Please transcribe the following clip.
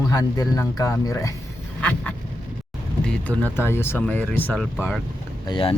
Handle ng camera. Dito na tayo sa may Rizal Park. Ayan.